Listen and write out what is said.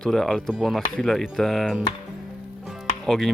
Ale to było na chwilę i ten ogień.